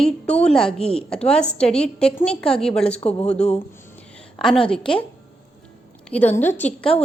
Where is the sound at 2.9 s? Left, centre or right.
Left.